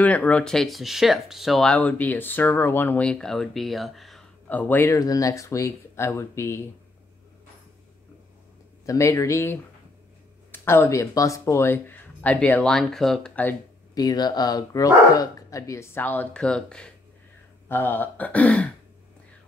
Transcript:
Student rotates the shift. So I would be a server one week, I would be a waiter the next week, I would be the maitre d', I would be a busboy, I'd be a line cook, I'd be the grill cook, I'd be a salad cook.